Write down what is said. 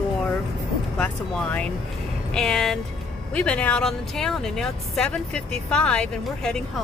More glass of wine, and we've been out on the town, and now it's 7:55 and we're heading home.